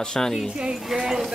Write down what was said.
Shiny.